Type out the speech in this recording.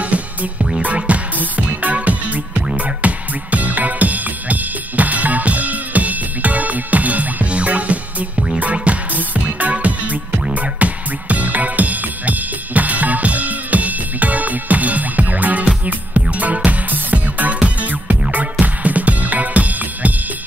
(no speech)